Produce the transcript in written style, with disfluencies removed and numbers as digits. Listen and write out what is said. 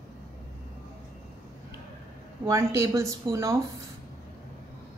1 tablespoon of